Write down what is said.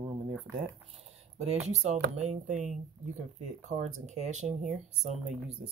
Room in there for that. But as you saw, the main thing, you can fit cards and cash in here. Some may use this.